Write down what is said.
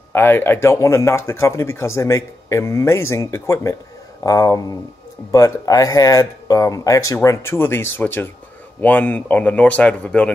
I don't want to knock the company because they make amazing equipment. But I actually run two of these switches, one on the north side of the building.